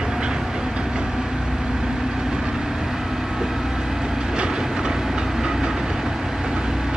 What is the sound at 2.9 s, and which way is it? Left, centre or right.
Train, centre.